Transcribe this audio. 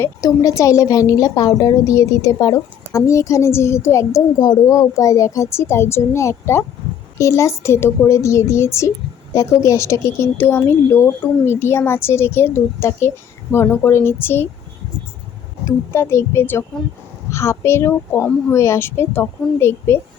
তোমরা চাইলে ভ্যানিলা পাউডারও দিয়ে দিতে পারো। আমি এখানে যেহেতু একদম ঘরোয়া উপায় দেখাচ্ছি, তাই জন্য একটা এলাচ থেতো করে দিয়ে দিয়েছি। দেখো, গ্যাসটাকে কিন্তু আমি low to medium আঁচে রেখে দুধটাকে ঘন করে নিচ্ছি। দুধটা দেখবে যখন হাফেরও কম হয়ে আসবে, তখন দেখবে।